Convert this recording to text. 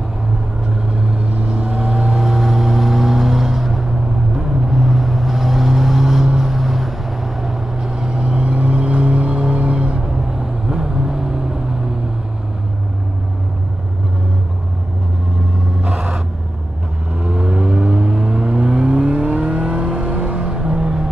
(no speech)